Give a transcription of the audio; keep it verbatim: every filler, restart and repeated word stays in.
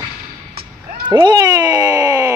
Oh!